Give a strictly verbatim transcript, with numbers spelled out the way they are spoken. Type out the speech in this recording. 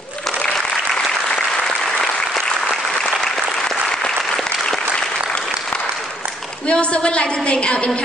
We also would like to thank our